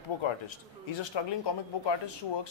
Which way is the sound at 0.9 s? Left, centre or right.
Left.